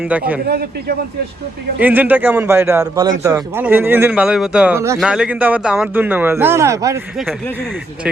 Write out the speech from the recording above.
দেখেন ইঞ্জিনটা কেমন ভাই এটার বলেন তো? ইঞ্জিন ভালো হইব তো? নাহলে কিন্তু আবার আমার দুর্নাম আছে। না না ভাই, দেখছি, দেখে নিছি। ঠিক।